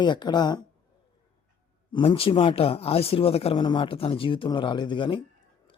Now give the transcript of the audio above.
ఎక్కడా మంచి మాట, ఆశీర్వాదకరమైన మాట తన జీవితంలో రాలేదు. కానీ